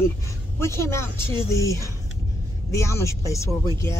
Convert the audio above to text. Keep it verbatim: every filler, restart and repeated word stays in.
We came out to the, the Amish place where we get.